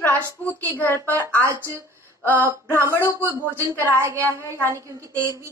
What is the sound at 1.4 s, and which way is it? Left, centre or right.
A woman's voice, right.